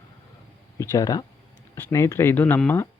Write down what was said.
ವಿಚಾರ. ಸ್ನೇಹಿತರೆ, ಇದು ನಮ್ಮ.